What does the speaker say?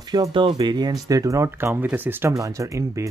Few of the variants, they do not come with a system launcher inbuilt.